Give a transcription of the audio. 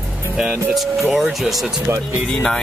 And it's gorgeous. It's about 89